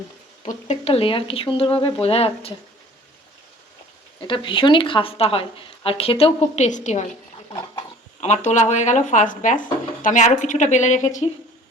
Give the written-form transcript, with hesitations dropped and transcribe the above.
প্রত্যেকটা লেয়ার কি সুন্দরভাবে বোঝা যাচ্ছে। এটা ভীষণই খাস্তা হয় আর খেতেও খুব টেস্টি হয়। আমার তোলা হয়ে গেল ফার্স্ট ব্যাচ। তো আমি আরও কিছুটা বেলে রেখেছি।